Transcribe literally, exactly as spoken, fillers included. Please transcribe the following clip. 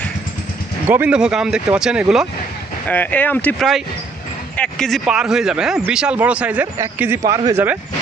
গোবিন্দভোগ আম দেখতে পাচ্ছেন এগুলো। আহ, এই আমটি প্রায় এক কেজি পার হয়ে যাবে, হ্যাঁ, বিশাল বড় সাইজের, এক কেজি পার হয়ে যাবে।